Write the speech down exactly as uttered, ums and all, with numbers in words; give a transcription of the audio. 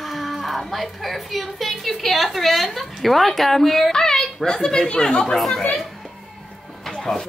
Ah, my perfume. Thank you, Catherine. You're welcome. Where? All right, Elizabeth, you Wrapping paper in the brown bag. Yeah.